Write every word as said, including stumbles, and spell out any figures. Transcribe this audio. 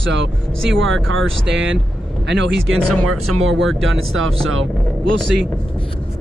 So see where our cars stand. I know he's getting some more, some more work done and stuff, so we'll see.